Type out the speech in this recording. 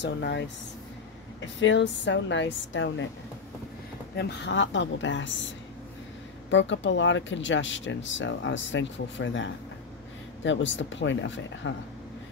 So nice. It feels so nice, don't it? Them hot bubble baths broke up a lot of congestion, so I was thankful for that. That was the point of it, huh?